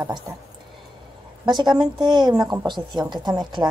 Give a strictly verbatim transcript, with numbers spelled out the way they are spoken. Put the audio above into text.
Pasta. Básicamente una composición que está mezclada.